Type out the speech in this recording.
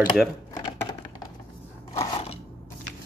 Charger.